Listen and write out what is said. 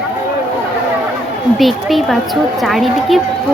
দেখতেই পাচ্ছ চারিদিকে।